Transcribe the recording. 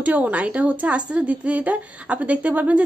মোটেও না। এটা হচ্ছে আস্তে আস্তে দিতে দিতে আপনি দেখতে পারবেন যে।